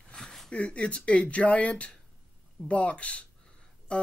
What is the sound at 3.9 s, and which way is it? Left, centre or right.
Music, left.